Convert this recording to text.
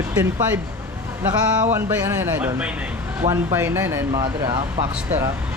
15.5. Naka 1 by ano yan, idol? 1 by 9. 1 by 9 ayun mga dre ha. Foxter ha.